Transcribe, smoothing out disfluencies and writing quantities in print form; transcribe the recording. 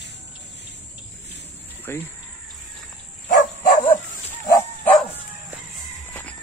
Okay.